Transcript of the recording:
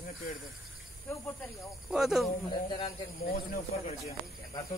वो तो।